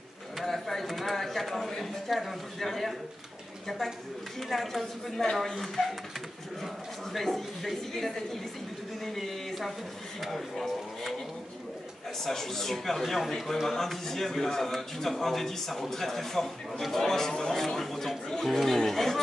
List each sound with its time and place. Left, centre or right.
0.5 s a sound: centre
2.0 s a woman's voice: centre
4.4 s a woman's voice: centre
12.2 s a man's voice: centre
17.3 s speech: left
17.6 s a man's voice: centre